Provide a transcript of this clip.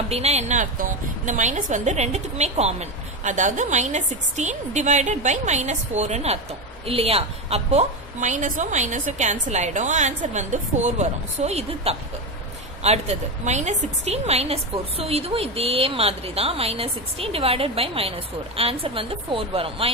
அப்படின்னா என்ன அர்த்தம்? இந்த மைனஸ் வந்து ரெண்டுத்துக்குமே காமன், அதாவது -16 டிவைடட் பை -4ன்னு அர்த்தம் இல்லையா? அப்போ மைனஸும் மைனஸும் கேன்சல் ஆயிடும், ஆன்சர் வந்து 4 வரும். ஸோ இது தப்பு. அடுத்தது -16 -4. ஸோ இதுவும் இதே மாதிரி தான், -16 divided by -4, answer வந்து 4 வரும்.